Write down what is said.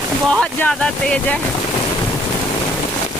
बहुत ज़्यादा तेज है।